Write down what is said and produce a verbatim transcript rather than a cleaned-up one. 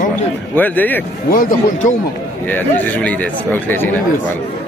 والده ياك؟ والده خويا تومة. يا عندي جوج وليدات سبعة وثلاثين ألف.